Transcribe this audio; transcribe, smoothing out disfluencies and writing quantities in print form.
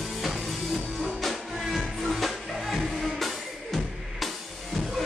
But then the answers that came to me.